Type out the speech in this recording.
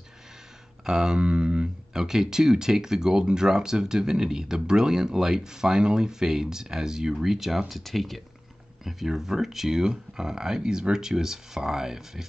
Okay, 2, take the golden drops of divinity. The brilliant light finally fades as you reach out to take it. If your virtue, Ivy's virtue is 5. If